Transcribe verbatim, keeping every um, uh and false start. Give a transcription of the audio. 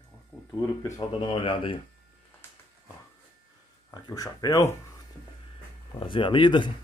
Uma cultura, o pessoal tá dando uma olhada aí. Ó. Aqui o chapéu. Fazer a lida.